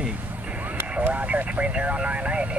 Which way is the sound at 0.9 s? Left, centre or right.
Right.